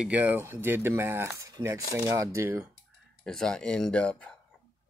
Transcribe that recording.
Go, did the math. Next thing I do is I end up